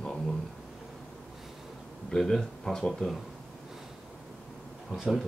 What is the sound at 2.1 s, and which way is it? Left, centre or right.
Speech, centre.